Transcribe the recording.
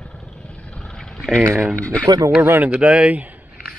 And the equipment we're running today